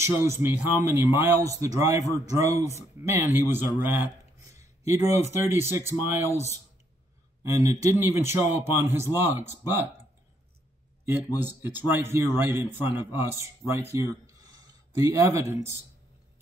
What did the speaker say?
Shows me how many miles the driver drove. Man, he was a rat. He drove 36 miles, and it didn't even show up on his logs, but it's right here, right in front of us, right here. The evidence.